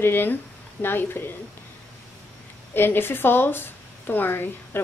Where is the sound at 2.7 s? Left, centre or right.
Left.